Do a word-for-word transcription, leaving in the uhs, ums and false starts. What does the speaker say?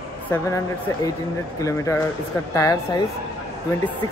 सात सौ से आठ सौ किलोमीटर और इसका टायर साइज छब्बीस।